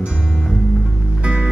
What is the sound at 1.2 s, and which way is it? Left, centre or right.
Music, centre.